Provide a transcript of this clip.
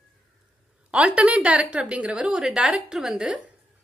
alternate director அப்படிங்கிறவர் ஒரு director வந்து